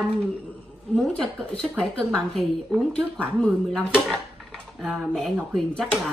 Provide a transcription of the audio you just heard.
Muốn cho sức khỏe cân bằng thì uống trước khoảng 10-15 phút. Mẹ Ngọc Huyền chắc là.